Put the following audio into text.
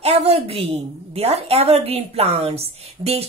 Evergreen. They are evergreen plants. They